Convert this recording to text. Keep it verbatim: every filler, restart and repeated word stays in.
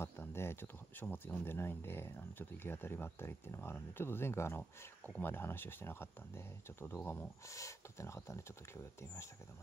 かったんで、ちょっと書物読んでないんで、あのちょっと行き当たりばったりっていうのがあるんで、ちょっと前回あのここまで話をしてなかったんで、ちょっと動画も撮ってなかったんで、ちょっと今日やってみましたけども。